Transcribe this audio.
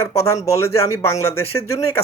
প্রধান বলে যে আমি বাংলাদেশের জন্যই কাজ।